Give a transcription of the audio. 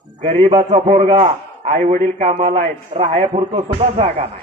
गरीबाचा पोरगा, आई वडील कामाला आहेत, राहायापुरतो सुद्धा जागा नाही.